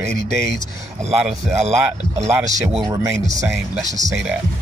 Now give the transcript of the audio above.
80 days, a lot of shit will remain the same. Let's just say that.